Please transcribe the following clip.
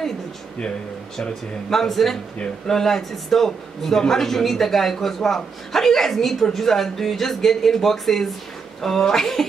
Yeah. Shout out to him. Mams, innit? Yeah. No lights, it's dope. It's dope. How did you meet the guy? Because wow. How do you guys meet producers? Do you just get inboxes? Or